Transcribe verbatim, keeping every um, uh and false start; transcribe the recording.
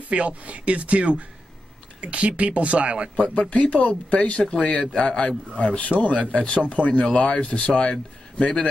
Feel is to keep people silent. But but people basically, I, I, I assume that at some point in their lives decide maybe they.